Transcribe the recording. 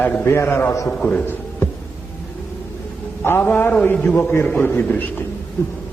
এক বেয়ারার অসুখ করেছে। আবার ওই যুবকের প্রতি দৃষ্টি।